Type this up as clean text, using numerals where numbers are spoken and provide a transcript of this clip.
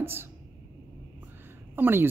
I'm going to use